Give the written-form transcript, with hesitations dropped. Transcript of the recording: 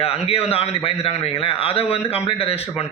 அங்கேயே வந்து ஆனந்தி பயந்துட்டாங்கன்னு வைங்களேன், அதை வந்து கம்ப்ளைண்ட்டை ரெஜிஸ்டர் பண்ணிட்டு.